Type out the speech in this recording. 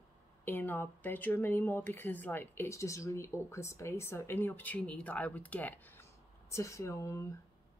in our bedroom anymore because like it's just really awkward space. So any opportunity that I would get to film